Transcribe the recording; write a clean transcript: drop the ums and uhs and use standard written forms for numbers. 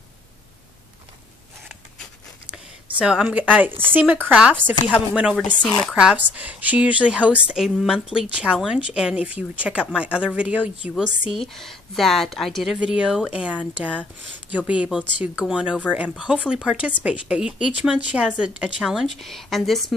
So Sema Crafts, if you haven't went over to Sema Crafts, she usually hosts a monthly challenge, and if you check out my other video, you will see that I did a video, and you'll be able to go on over and hopefully participate. Each month she has a challenge, and this